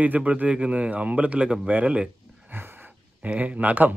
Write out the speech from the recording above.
ചോദിച്ചപ്പോഴത്തേക്കിന്ന് അമ്പലത്തിലൊക്കെ വിരല്, നഖം.